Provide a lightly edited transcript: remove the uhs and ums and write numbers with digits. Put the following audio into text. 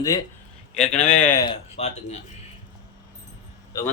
வந்து ஏற்கனவே பார்த்துக்குங்க.